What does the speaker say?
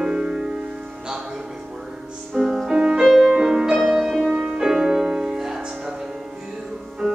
I'm not good with words. That's nothing new.